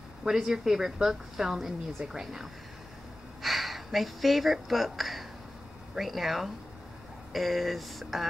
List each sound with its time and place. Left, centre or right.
0.2 s speech: centre
2.0 s speech: centre
3.4 s speech: centre